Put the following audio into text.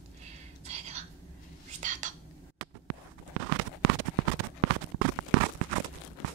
それではスタート。